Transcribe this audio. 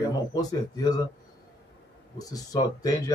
Irmão, com certeza você só tende.